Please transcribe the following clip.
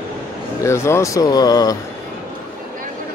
There's also a